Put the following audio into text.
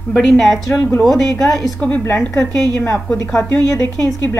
बड़ी natural glow देगा। इसको भी ब्लेंड करके ये मैं आपको दिखाती हूँ। ये देखें इसकी।